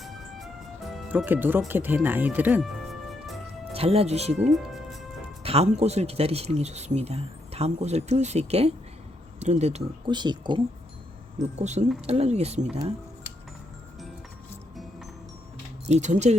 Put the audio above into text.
이렇게 누렇게 된 아이들은 잘라주시고 다음 꽃을 기다리시는 게 좋습니다. 다음 꽃을 피울 수 있게 이런 데도 꽃이 있고 이 꽃은 잘라주겠습니다. 이 전체.